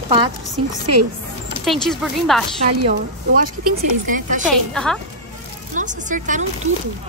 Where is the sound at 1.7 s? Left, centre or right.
Centre.